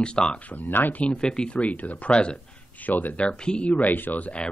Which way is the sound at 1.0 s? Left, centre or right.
Left.